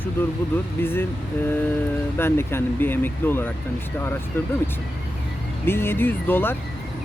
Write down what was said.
Şudur budur. Bizim ben de kendim bir emekli olaraktan işte araştırdığım için 1700 dolar.